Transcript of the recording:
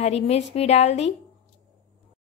हरी मिर्च भी डाल दी।